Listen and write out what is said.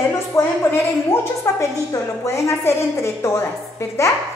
Los pueden poner en muchos papelitos, lo pueden hacer entre todas, ¿verdad?